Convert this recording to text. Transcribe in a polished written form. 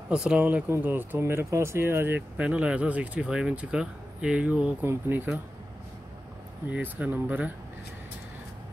अस्सलाम वालेकुम दोस्तों, मेरे पास ये आज एक पैनल आया था 65 इंच का, AUO company का। ये इसका नंबर है।